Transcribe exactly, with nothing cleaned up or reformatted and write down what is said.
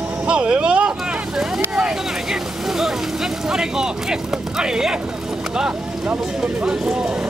好来吗？